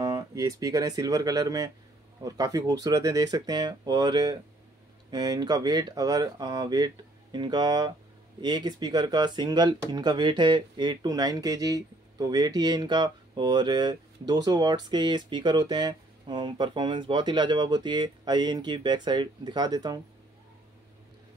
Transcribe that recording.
ये स्पीकर हैं silver colour में और काफ़ी खूबसूरत हैं, देख सकते हैं। और इनका वेट, अगर वेट इनका एक स्पीकर का सिंगल इनका वेट है 8 to 9 kg, तो वेट ही है इनका। और 200 वाट्स के ये स्पीकर होते हैं। परफॉर्मेंस बहुत ही लाजवाब होती है। आइए इनकी बैक साइड दिखा देता हूँ।